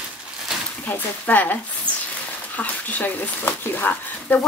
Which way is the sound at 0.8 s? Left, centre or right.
Left.